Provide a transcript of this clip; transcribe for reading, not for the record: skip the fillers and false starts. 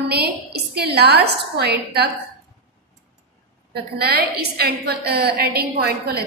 हमने इसके last point तक रखना है, इस एंडिंग पॉइंट को।